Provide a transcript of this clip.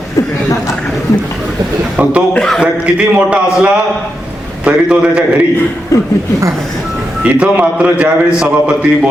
मग तो किती मोठा असला तरी तो त्याच्या घरी. इथं मात्र ज्यावेळेस सभापती.